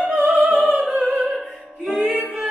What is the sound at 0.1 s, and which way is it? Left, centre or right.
Opera, right.